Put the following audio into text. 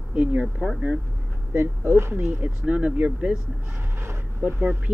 in your partner, then openly it's none of your business. But for